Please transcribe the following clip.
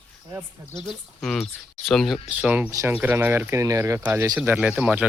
సోమశంకర్ అన్న గారికి నేరుగా కాల్ చేసి ధరలు అయితే మాట్లాడు.